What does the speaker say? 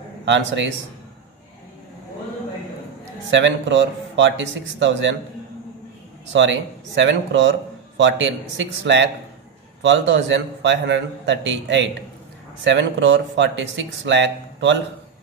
Answer is 7 crore 46,000, sorry, 7 crore 46 lakh 12,538. 7 crore 46 lakh 12.